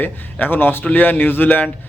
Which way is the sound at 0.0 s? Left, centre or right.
Left.